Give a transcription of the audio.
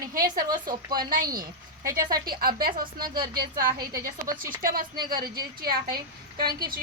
हे सर्व सोपं नाही आहे. ह्याच्यासाठी अभ्यास असणं गरजेचं आहे, त्याच्यासोबत सिस्टम असणे गरजेची आहे, कारण की.